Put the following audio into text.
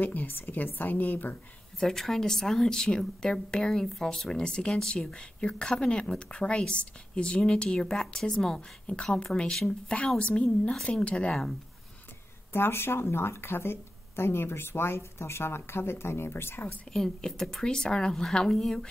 Witness against thy neighbor. If they're trying to silence you, they're bearing false witness against you. Your covenant with Christ is unity. Your baptismal and confirmation vows mean nothing to them. Thou shalt not covet thy neighbor's wife. Thou shalt not covet thy neighbor's house. And if the priests aren't allowing you